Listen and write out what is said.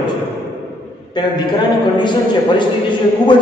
છે. તેના દીકરાની કન્ડિશન છે, પરિસ્થિતિ છે, ખૂબ જ.